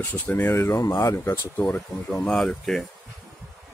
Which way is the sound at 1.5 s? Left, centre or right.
Left.